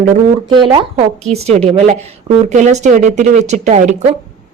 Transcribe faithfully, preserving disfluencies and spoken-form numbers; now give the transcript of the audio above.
Rourkela hockey stadium അല്ലെ? റൂർക്കേല സ്റ്റേഡിയത്തിൽ വെച്ചിട്ടായിരിക്കും.